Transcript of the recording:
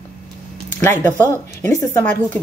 Like the fuck? And this is somebody who could